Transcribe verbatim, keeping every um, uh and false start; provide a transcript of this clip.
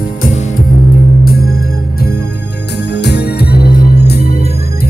(no speech)